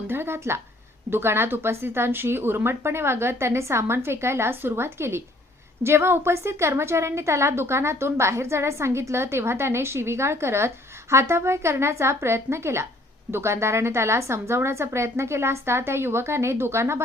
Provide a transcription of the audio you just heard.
गोंधळ घातला. दुकानात उपस्थितांशी उर्मटपणे वागत त्याने सामान फेकायला सुरुवात केली. जेव्हा उपस्थित कर्मचाऱ्यांनी त्याला दुकानातून बाहेर जाण्यास सांगितलं, तेव्हा त्याने शिवीगाळ करत हातापाय करण्याचा प्रयत्न केला. दुकानदाराने त्याला समजावण्याचा प्रयत्न केला असता त्या युवकाने दुकानाबाहेर.